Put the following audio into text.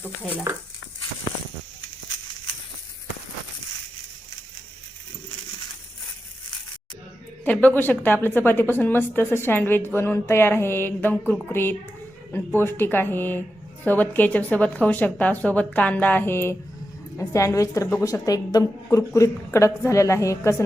खायला. तर बघू शकता, आपल्या चपातीपासून मस्त असं सँडविच बनवून तयार आहे. एकदम कुरकुरीत आणि पौष्टिक आहे. सोबत केचप सोबत खाऊ शकता, सोबत कांदा आहे. सँडविच तर बघू शकता, एकदम कुरकुरीत कडक झालेला आहे. कसं.